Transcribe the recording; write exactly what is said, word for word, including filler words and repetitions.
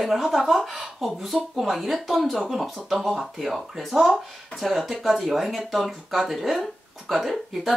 여행을 하다가 어, 무섭고 막 이랬던 적은 없었던 것 같아요. 그래서 제가 여태까지 여행했던 국가들은 국가들? 일단.